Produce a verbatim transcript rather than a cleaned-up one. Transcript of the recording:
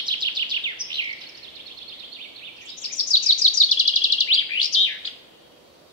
(no speech)